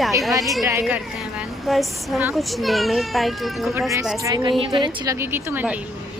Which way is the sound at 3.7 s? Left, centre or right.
Centre.